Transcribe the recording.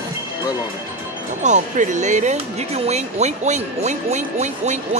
Rub on it. Come on, pretty lady. You can wink, wink, wink, wink, wink, wink, wink, wink.